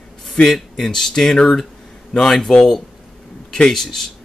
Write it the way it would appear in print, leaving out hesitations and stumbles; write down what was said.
fit in standard 9-volt cases.